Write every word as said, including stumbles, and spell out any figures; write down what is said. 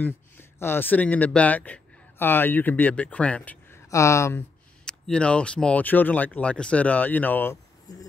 Uh, sitting in the back, uh, you can be a bit cramped. Um, you know, small children, like, like I said, uh, you know,